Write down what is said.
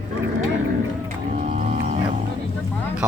ครับ